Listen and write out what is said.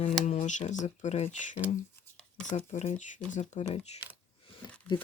Не може. Заперечую, заперечую, заперечую.